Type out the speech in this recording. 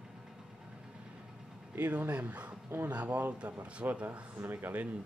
I donem una volta per sota, una mica lenta.